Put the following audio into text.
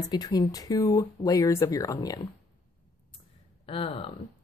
Between two layers of your onion.